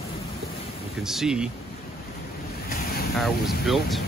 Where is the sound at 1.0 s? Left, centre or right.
Centre.